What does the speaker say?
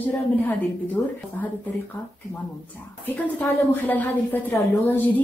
من هذه البذور، فهذه الطريقة كمان ممتعة. فيكم تتعلموا خلال هذه الفترة لغة جديدة.